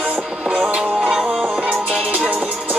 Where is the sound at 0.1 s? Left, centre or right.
Right.